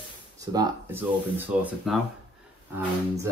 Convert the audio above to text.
So that is all been sorted now, and